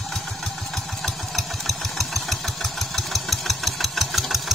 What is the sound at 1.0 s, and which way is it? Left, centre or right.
Engine, centre.